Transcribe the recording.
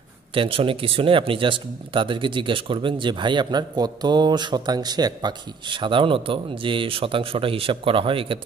টেনশনে কিছু নেই, আপনি জাস্ট তাদেরকে জিজ্ঞেস করবেন যে ভাই আপনার কত শতাংশে এক পাখি। সাধারণত যে শতাংশটা হিসাব করা হয় এক্ষেত্রে।